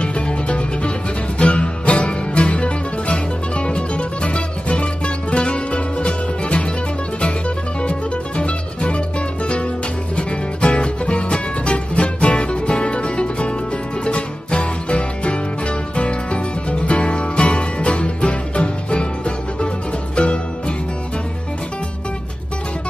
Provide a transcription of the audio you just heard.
(no speech)